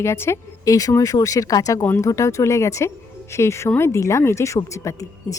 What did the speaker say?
গেছে। এই সময় সর্ষের কাঁচা গন্ধটাও চলে গেছে। সেই সময় দিলাম এই যে সবজিপাতি।